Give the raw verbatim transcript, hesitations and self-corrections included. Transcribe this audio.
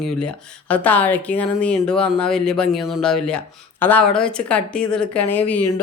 ഭംഗിയില്ല. അത് താഴേക്ക് ഇങ്ങനെ നീണ്ടു വന്നാൽ വലിയ ഭംഗിയൊന്നും ഉണ്ടാവില്ല. അത് അവിടെ വെച്ച് കട്ട് ചെയ്തെടുക്കുകയാണെങ്കിൽ വീണ്ടും.